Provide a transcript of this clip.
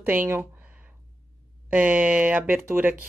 Tenho abertura aqui.